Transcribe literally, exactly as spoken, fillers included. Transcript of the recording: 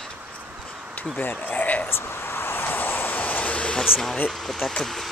Too bad ass. That's not it, but that could be.